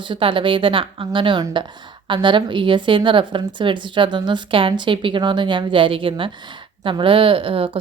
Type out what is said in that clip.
തലവേദന അങ്ങനെയുണ്ട്. അന്നേരം ESIന്ന് റെഫറൻസ് മേടിച്ചിട്ട് അതൊന്ന് സ്കാൻ ചെയ്യിപ്പിക്കണമെന്ന് ഞാൻ വിചാരിക്കുന്നു. നമ്മൾ.